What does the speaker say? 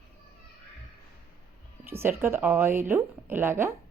చూసారు కదా, ఆయిల్ ఇలాగా.